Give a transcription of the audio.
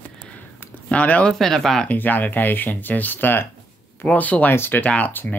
Now, the other thing about these allegations is that what's always stood out to me